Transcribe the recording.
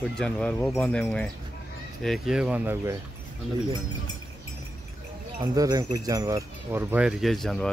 कुछ जानवर वो बांधे हुए हैं, एक ये बांधा हुआ है, अंदर हैं कुछ जानवर और बाहर ये जानवर।